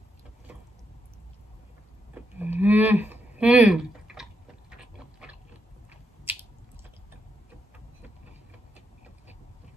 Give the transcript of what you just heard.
うん。うん。